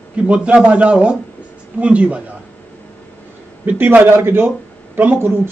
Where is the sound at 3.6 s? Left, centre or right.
Right.